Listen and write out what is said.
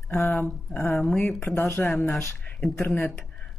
Мы продолжаем наш интернет.